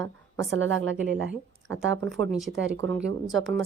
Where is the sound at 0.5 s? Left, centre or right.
Right.